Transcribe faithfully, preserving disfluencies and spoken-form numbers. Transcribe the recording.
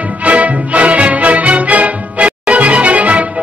(no speech)